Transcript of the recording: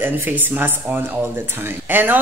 And face mask on all the time. And